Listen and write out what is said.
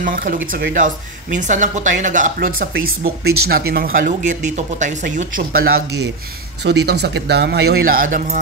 Mga kalugit sa Guard House. Minsan lang po tayo nag-upload sa Facebook page natin, mga kalugit. Dito po tayo sa YouTube palagi. So dito ang sakit dam. Hayo hila Adam ha.